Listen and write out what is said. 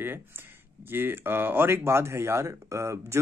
ये और एक बात है यार, जो।